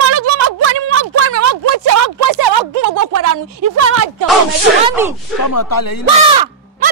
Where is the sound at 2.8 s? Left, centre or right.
Right.